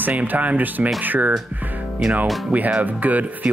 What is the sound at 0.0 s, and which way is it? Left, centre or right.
Speech, right.